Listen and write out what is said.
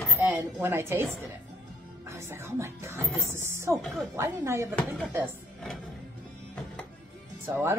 And when I tasted it, I was like, oh my God, this is so good. Why didn't I ever think of this? So I